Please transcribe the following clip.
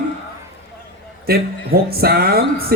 763